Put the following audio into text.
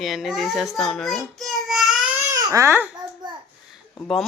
ఇవన్నీ తీసేస్తా ఉన్నాడు. బొమ్మ.